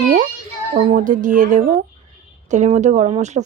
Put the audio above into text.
দিয়ে ওর মধ্যে দিয়ে দেবো। তেলের মধ্যে গরম মশলা।